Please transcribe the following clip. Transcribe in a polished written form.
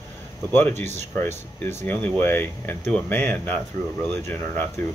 The blood of Jesus Christ is the only way, and through a man, not through a religion or not through